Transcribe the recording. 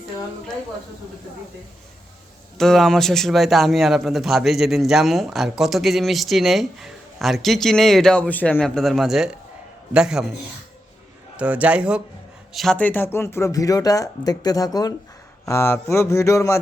তো আমার শ্বশুর বাড়িতে আমি আর আপনাদের ভাবি যেদিন যামু আর কত কেজি মিষ্টি নেই আর কি কি নেই এটা অবশ্যই আমি আপনাদের মাঝে দেখাবো। তো যাই হোক, সাথেই থাকুন, পুরো ভিডিওটা দেখতে থাকুন। আর পুরো ভিডিওর মাঝে।